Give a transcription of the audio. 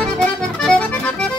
(no speech)